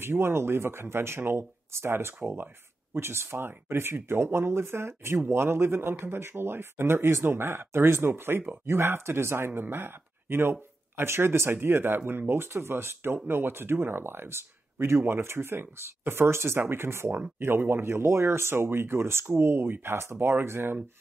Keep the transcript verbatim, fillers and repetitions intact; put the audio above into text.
If you want to live a conventional status quo life, which is fine. But if you don't want to live that, if you want to live an unconventional life, then there is no map. There is no playbook. You have to design the map. You know, I've shared this idea that when most of us don't know what to do in our lives, we do one of two things. The first is that we conform. You know, we want to be a lawyer, so we go to school, we pass the bar exam,